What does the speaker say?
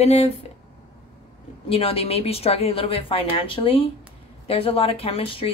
Even if, you know, they may be struggling a little bit financially, there's a lot of chemistry.